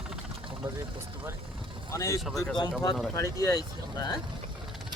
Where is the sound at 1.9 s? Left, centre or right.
Left.